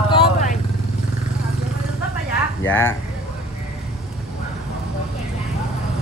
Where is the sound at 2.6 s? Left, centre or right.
Centre.